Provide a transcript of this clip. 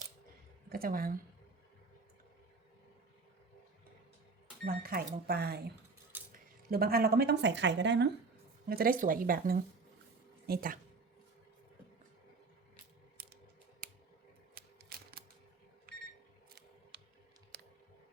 ก็จะวางไข่ลงไป หรือบางอันเราก็ไม่ต้องใส่ไข่ก็ได้มั้งมันจะได้สวยอีกแบบนึง นี่จ้ะ